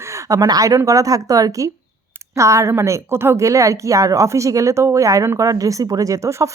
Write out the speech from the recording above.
মানে আয়রন করা থাকতো আর কি। আর মানে কোথাও গেলে আর কি, আর অফিসে গেলে তো ওই আয়রন করা ড্রেসই পরে যেত সব।